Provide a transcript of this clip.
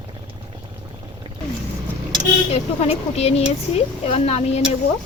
একটুখানি ফুটিয়ে নিয়েছি, এবার নামিয়ে নেব।